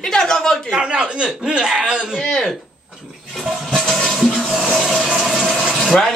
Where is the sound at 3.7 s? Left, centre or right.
Centre.